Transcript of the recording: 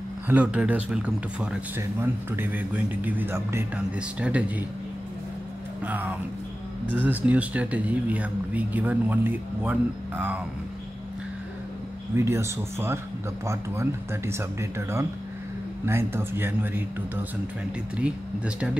Hello traders, welcome to Forex Trade One. Today we are going to give you the update on this strategy. This is new strategy. We given only one video so far, the part 1 that is updated on 9th of January 2023. The strategy.